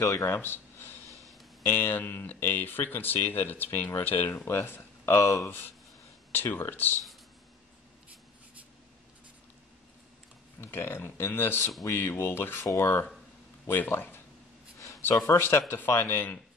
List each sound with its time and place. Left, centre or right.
0.0 s speech: left
6.3 s speech: left
10.6 s speech: left
14.8 s a sound: left
15.1 s speech: left